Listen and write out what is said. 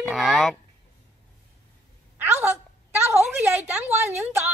Một. Ảo thuật cao thủ cái gì chẳng qua những trò.